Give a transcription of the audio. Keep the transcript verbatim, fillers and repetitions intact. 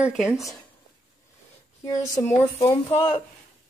Americans. Here's some more foam pop.